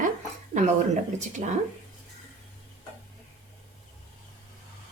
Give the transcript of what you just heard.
நம்ம உருண்டை பிடிச்சிக்கலாம்.